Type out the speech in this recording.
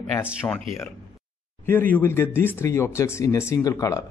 As shown here. Here you will get these three objects in a single color.